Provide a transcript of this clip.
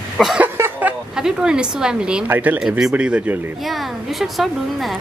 Have you told Nisu I'm lame? I tell everybody that you're lame. Yeah, you should stop doing that.